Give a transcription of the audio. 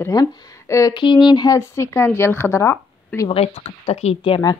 درهم. كاينين هاد السيكان ديال الخضرة اللي بغى يتقدى كيديها مع.